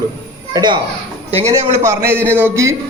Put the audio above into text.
കേട്ടോ. എങ്ങനെ നമ്മൾ പറഞ്ഞ ഇതിനെ നോക്കി.